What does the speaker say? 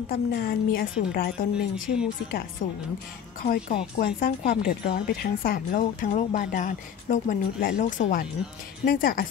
ตำนานมีอสูรร้ายตนหนึ่งชื่อมูสิกาสูรคอยก่อกวนสร้างความเดือดร้อนไปทั้งสามโลกทั้งโลกบาดาลโลกมนุษย์และโลกสวรรค์เนื่องจากอ